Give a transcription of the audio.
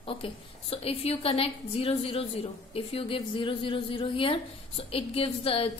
Okay, so if you connect 0 0 0, if you give 0 0 0 here, so it gives the